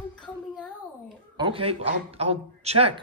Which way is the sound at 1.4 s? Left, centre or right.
Centre.